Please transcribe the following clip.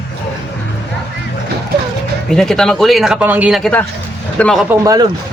Pwede na kita mag-uli, nakapamanggi na kita. Ito, makua pa akong balon.